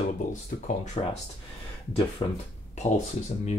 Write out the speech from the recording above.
Syllables to contrast different pulses in music.